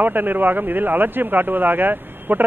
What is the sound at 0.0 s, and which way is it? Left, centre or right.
A man's voice, right.